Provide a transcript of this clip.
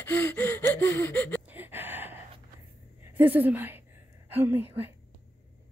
This is my only way.